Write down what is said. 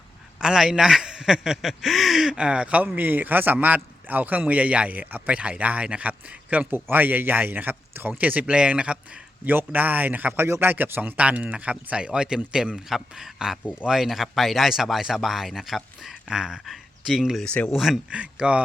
อะไรนะ เขาสามารถเอาเครื่องมือใหญ่ๆเอาไปถ่ายได้นะครับ เครื่องปลูกอ้อยใหญ่ๆนะครับของ 70 แรงนะครับ ยกได้นะครับเขายกได้เกือบ 2 ตันนะครับ ใส่อ้อยเต็มๆครับปลูกอ้อยนะครับ ไปได้สบายๆนะครับ จริงหรือเซลล์อ้วนก็